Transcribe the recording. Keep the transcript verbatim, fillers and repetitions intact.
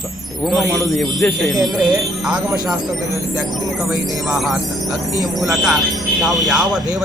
ಹೋಮ ಮಾಡೋದು ಉದ್ದೇಶ ಏನು? ಯಾಕೆಂದ್ರೆ ಆಗಮಶಾಸ್ತ್ರದಲ್ಲಿ ಹೇಳುತ್ತೆ, ಅಗ್ನಿಮುಖ ವೈ ದೇವಾಹ ಅಂತ. ಅಗ್ನಿಯ ಮೂಲಕ ನಾವು ಯಾವ ದೇವ.